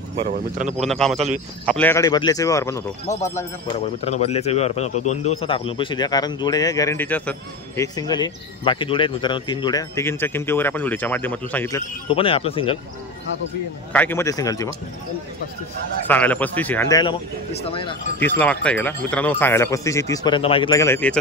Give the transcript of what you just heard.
बरोबर. मित्रांनो, पूर्ण काम चालू आहे. आपल्याकडे बदल्याचा व्यवहार पण होतो? मग बदला. बरोबर. मित्रांनो, बदल्याचा व्यवहार पण होतो. 2 दिवसात हाकलून पैसे द्या, कारण जोड्या या गॅरंटीचे असतात. एक सिंगल आहे, बाकी जोड्या आहेत मित्रांनो, तीन जोड्या. तिघींच्या किमती वगैरे आपण व्हिडिओच्या माध्यमातून सांगितलं. तो पण आहे आपला सिंगल? हा, तो बी आहे ना. काय किंमत आहे सिंगलची मग? 35. सांगायला 35 आहे आणि द्यायला मग? 30ला महिना. 30ला मागता गेला. मित्रांनो, सांगायला 35 आहे, 30 पर्यंत मागितला गेला. याच्या.